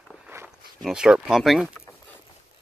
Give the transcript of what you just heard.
And we'll start pumping.